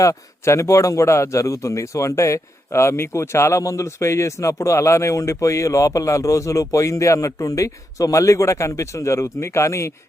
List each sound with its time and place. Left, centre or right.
0.0 s a man's voice: left